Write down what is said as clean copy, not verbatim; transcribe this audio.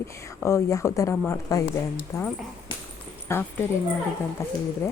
ಯಾವ ಥರ ಮಾಡ್ತಾ ಇದೆ ಅಂತ. ಆಫ್ಟರ್ ಏನು ಮಾಡಿದ್ದ ಅಂತ ಹೇಳಿದರೆ.